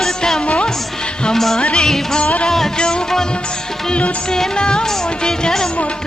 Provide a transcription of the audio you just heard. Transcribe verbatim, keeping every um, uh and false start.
তেমন। আমার এই ভরা যৌবন লুটে নাও যে যার মতো।